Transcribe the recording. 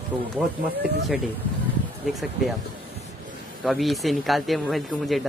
तो बहुत मस्त टी शर्ट है, देख सकते हैं आप। तो अभी इसे निकालते हैं मोबाइल को, मुझे डर।